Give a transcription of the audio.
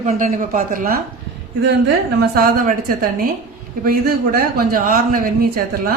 பண்ணுறேன்னு இப்போ பார்த்துடலாம். இது வந்து நம்ம சாதம் வடித்த தண்ணி. இப்போ இது கூட கொஞ்சம் ஆறுன வெந்நீர் சேர்த்துடலாம்.